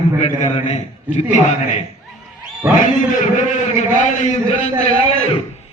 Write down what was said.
சுத்தி வாங்கினேன். பரிசு பெறுவதற்கு காலையும் சிறந்த காலை.